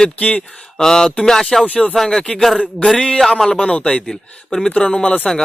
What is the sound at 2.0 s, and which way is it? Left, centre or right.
Speech, centre.